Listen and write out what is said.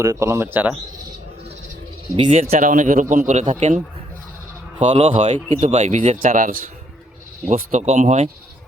কলমের চারা, বীজের চারা অনেকে রোপণ করে থাকেন, ফলও হয়, কিন্তু ভাই বীজের চারার গোস্ত কম হয়।